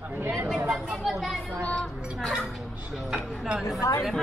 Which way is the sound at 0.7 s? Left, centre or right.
Centre.